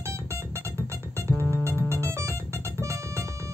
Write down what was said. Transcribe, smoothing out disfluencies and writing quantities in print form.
(no speech)